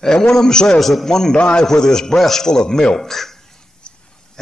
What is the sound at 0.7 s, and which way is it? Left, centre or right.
A man's voice, centre.